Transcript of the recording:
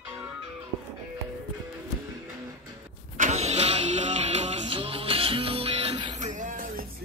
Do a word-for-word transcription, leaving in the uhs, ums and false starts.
I thought love was only true in fairy.